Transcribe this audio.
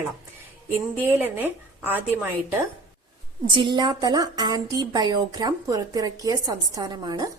ഇന്ത്യയിൽ തന്നെ ആദ്യമായിട്ട് ജില്ലാതല ആന്റിബയോഗ്രാം പുറത്തിറക്കിയ സംസ്ഥാനമാണ്